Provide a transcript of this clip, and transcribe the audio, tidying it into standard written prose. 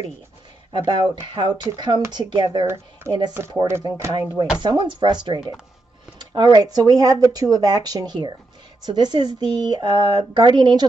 About how to come together in a supportive and kind way. Someone's frustrated. All right, so we have the Two of Action here. So this is the guardian angel.